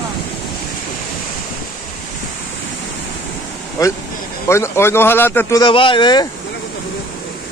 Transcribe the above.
Hoy no jalaste tú de baile, ¿eh?